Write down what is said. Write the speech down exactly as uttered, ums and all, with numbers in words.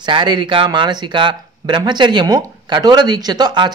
శారీరక మానసిక బ్రహ్మచర్యము కఠోర దీక్షతో ఆచ.